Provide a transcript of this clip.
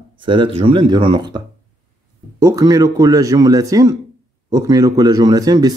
سالات الجملة نديرو نقطة. أكمل كل جملة.